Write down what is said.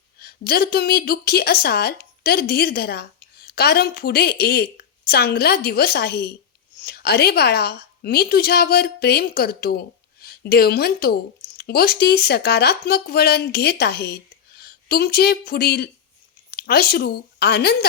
जर तुम्ही दुःखी असाल तर धीर धरा, कारण पुढे एक चांगला दिवस आहे. अरे बाळा, मी तुझ्यावर प्रेम करतो. देव म्हणतो, गोष्टी सकारात्मक वळण घेत आहेत. तुमचे पुढील अश्रू आनंद.